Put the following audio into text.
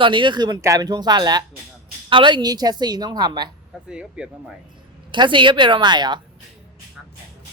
ตอนนี้ก็คือมันกลายเป็นช่วงสั้นแล้ว เอาแล้วอย่างนี้แชสซีต้องทำไหม คัสซีก็เปลี่ยนมาใหม่ แชสซีก็เปลี่ยนมาใหม่เหรอ?